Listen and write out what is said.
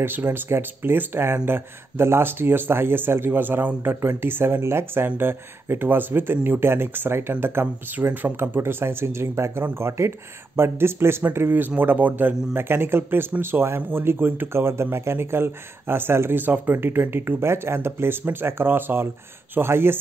Students gets placed, and the last year's the highest salary was around 27 lakhs, and it was with Nutanix, right? And the student from computer science engineering background got it. But this placement review is more about the mechanical placement, so I am only going to cover the mechanical salaries of 2022 batch and the placements across all. So highest